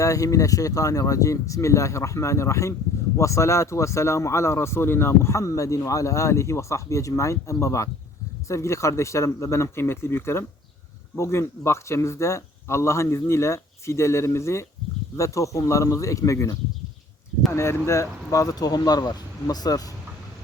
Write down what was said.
Mineşşeytanirracim. Bismillahirrahmanirrahim. Ve salatu ve selamu ala Resulina Muhammedin ve ala alihi ve sahbihi ecmain. Emma ba'd. Sevgili kardeşlerim ve benim kıymetli büyüklerim. Bugün bahçemizde Allah'ın izniyle fidelerimizi ve tohumlarımızı ekme günü. Yani elimde bazı tohumlar var. Mısır,